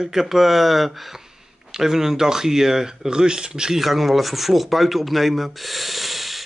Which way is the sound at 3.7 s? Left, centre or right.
Centre.